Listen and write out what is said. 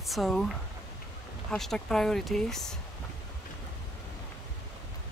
So, hashtag priorities.